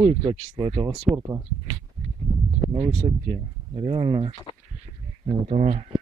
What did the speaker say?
Качество этого сорта на высоте. Реально, вот она.